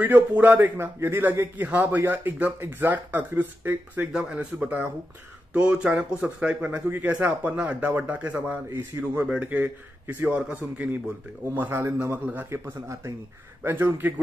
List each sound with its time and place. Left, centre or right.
0.0 s a man's voice: right
12.4 s speech: right
13.6 s speech: right